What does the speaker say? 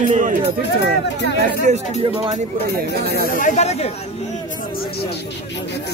ठीक छौ, SK studio Bhawanipur है। गाना।